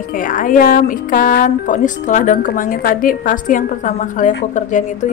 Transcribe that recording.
Kayak ayam, ikan. Pokoknya setelah daun kemangi tadi pasti yang pertama kali aku kerjain itu.